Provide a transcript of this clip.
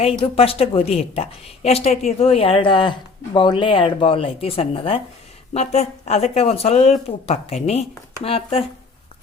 ಇದು ಫಸ್ಟ್ ಗೋಧಿ ಹಿಟ್ಟು ಎಷ್ಟೈತಿ? ಇದು 2 ಬೌಲೇ, 2 ಬೌಲ್ ಐತಿ ಸಣ್ಣದ. ಮತ್ತು ಅದಕ್ಕೆ ಒಂದು ಸ್ವಲ್ಪ ಉಪ್ಪು ಹಾಕ್ಕನಿ. ಮತ್ತು.